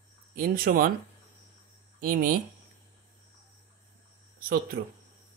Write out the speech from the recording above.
N সমান MA 17।